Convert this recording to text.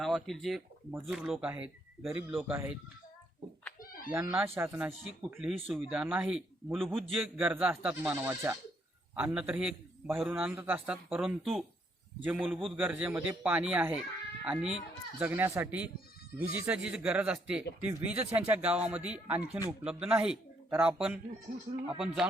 गावातील जे मजूर लोक आहेत, गरीब लोक आहेत, यांना शासनाची कुठलीही सुविधा नाही. मूलभूत जे गरजा असतात मानवाच्या, अन्न तर हे बाहेरून आणत असतात, परंतु जे मूलभूत गरजेमध्ये पाणी आहे आणि जगण्यासाठी विजेची जी गरज असते ती वीजच ह्यांच्या गावामध्ये आणखीन उपलब्ध नाही. तर आपण जाणून.